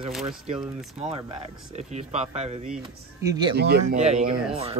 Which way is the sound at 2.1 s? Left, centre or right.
Centre.